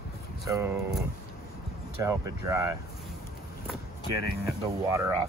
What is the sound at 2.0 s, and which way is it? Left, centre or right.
Speech, centre.